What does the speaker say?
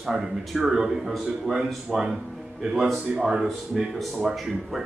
Kind of material because it lets the artist make a selection quickly.